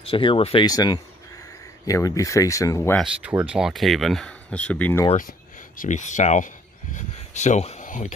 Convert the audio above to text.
So here we're facing, yeah, we'd be facing west towards Lock Haven. This would be north, this would be south. So we